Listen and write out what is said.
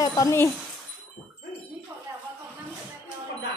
ตอนนี้